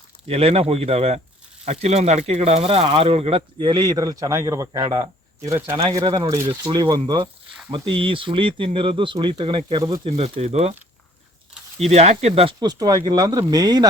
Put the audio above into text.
ಎಲೆನೇ ಹೋಗಿದ್ದಾವೆ. Actually ಒಂದು ಅಡಿಕೆ ಗಿಡ ಅಂದ್ರೆ 6-7 ಗಿಡ ಎಲೆ ಇದರಲ್ಲಿ ಚೆನ್ನಾಗಿರ್ಬೇಕು. ಎಡ ಇದ್ರ ಚೆನ್ನಾಗಿರೋದ ನೋಡಿ, ಇದು ಸುಳಿ ಒಂದು, ಮತ್ತು ಈ ಸುಳಿ ತಿಂದಿರೋದು ಸುಳಿ ತಗಣೆ ಕೆರೆದು ತಿಂದತ್ತೆ ಇದು. ಇದು ಯಾಕೆ ದಷ್ಟಪುಷ್ಟವಾಗಿಲ್ಲ ಅಂದ್ರೆ ಮೇಯ್ನ್.